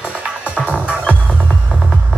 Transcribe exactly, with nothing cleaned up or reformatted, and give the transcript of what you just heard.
(no speech)